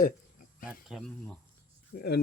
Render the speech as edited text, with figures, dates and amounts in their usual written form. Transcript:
ตัดแคมบ่